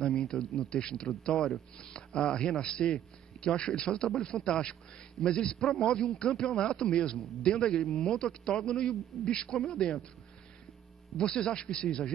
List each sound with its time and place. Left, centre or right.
0.2 s speech: centre
11.1 s speech: left